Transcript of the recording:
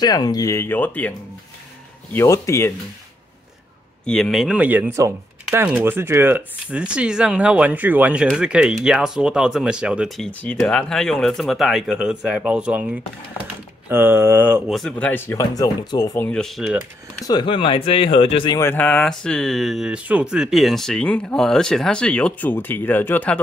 这样也有点，也没那么严重。但我是觉得，实际上它玩具完全是可以压缩到这么小的体积的啊，它用了这么大一个盒子来包装，我是不太喜欢这种作风，就是了。所以会买这一盒，就是因为它是数字变形啊，而且它是有主题的，就它都。